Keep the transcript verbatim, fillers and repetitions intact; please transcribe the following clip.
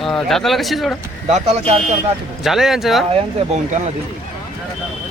दाताला कशी जोड? दाताला चार चार दात. झालं यांचं? हा, यांचं आहे, भाऊन त्यांना दिली.